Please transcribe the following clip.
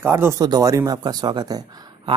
नमस्कार दोस्तों, दवारी में आपका स्वागत है।